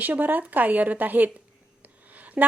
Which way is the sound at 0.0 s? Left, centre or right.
Right.